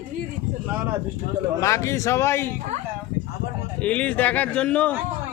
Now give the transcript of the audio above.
বাকি সবাই ইলিশ দেখার জন্য।